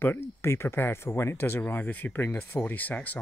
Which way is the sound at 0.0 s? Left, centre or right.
Left.